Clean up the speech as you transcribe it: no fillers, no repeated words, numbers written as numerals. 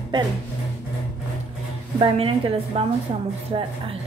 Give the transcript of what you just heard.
Pero, va, miren que les vamos a mostrar algo.